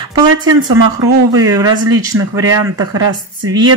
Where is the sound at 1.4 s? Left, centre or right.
Centre.